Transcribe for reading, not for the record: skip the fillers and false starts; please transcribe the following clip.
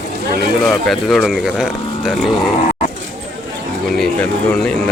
ఇందులో ఆ పెద్ద దూడ ఉంది కదా, దాన్ని ఇదిగోండి పెద్ద దూడని.